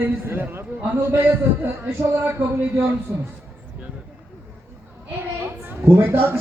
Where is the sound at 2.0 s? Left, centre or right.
Right.